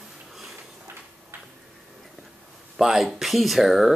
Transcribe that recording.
By Peter